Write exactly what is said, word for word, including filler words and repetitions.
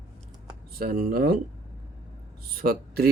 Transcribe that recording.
চার নং ছত্রিশ।